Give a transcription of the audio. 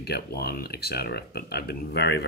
Get one, etc. But I've been very, very